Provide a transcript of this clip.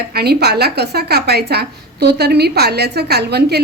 आणि पाला कसा कापायचा तो तर मी पाल्याचं कालवण केलं.